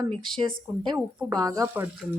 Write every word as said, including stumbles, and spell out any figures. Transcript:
Mix చేసుకుంటే ఉప్పు బాగా పడుతుంది.